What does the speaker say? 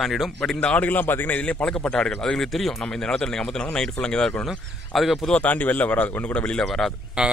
தாண்டிடும். But இந்த ஆடுகள்லாம் பார்த்தீங்கன்னா இதுலேயே பழக்கப்பட்ட ஆடுகள், அதுங்களுக்கு தெரியும் நம்ம இந்த நிலத்தில் நீங்கள் அமர்த்தினாலும் நைட் ஃபுல்லாக இங்கே தான் இருக்கணும்னு. அதுக்கு பொதுவாக தாண்டி வெளில வராது, ஒன்று கூட வெளியில் வராது.